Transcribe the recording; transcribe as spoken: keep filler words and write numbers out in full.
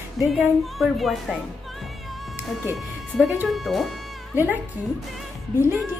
Dengan perbuatan. Okey, sebagai contoh, lelaki bila dia